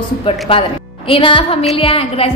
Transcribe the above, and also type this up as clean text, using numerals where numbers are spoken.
Súper padre. Y nada, familia, gracias.